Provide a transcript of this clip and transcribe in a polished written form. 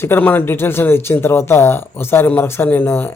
ఇక్కడ మన డీటెయిల్స్ అనేది ఇచ్చిన తర్వాత ఒకసారి మరొకసారి నేను.